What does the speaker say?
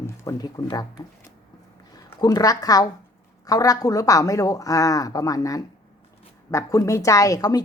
คนที่คุณรัก คุณรักเขา เขารักคุณหรือเปล่าไม่รู้ ประมาณนั้น แบบคุณมีใจเขามี